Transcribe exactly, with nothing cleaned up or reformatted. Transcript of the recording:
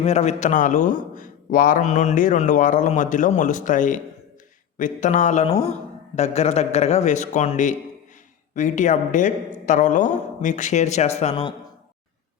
కొత్తిమీర విత్తనాలు వారం నుండి రెండు వారాల మధ్యలో మొలుస్తాయి. విత్తనాలను దగ్గర దగ్గరగా వేసుకోండి. వీటి అప్డేట్ త్వరలో మీకు షేర్ చేస్తాను.